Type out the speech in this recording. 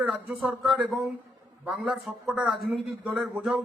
রাজ্য সরকার এবং বাংলার সবকটা রাজনৈতিক দলের বোঝা।